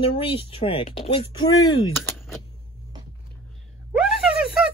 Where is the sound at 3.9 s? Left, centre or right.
Centre.